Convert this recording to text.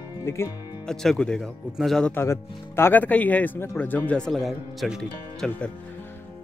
लेकिन अच्छा कूदेगा, उतना ज़्यादा ताकत का ही है इसमें, थोड़ा जंप जैसा लगाएगा। चल ठीक, चल कर।